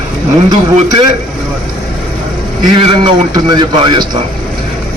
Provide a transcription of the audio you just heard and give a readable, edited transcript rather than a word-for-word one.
ముందుకు పోతే ఈ విధంగా ఉంటుందని చెప్పి మనం చేస్తాం.